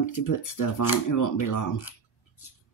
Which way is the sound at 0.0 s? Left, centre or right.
Left.